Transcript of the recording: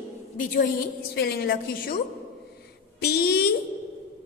બીજું અહીં સ્પેલિંગ લખીશું. પી.